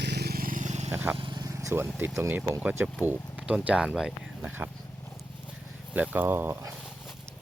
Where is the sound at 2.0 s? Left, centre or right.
Right.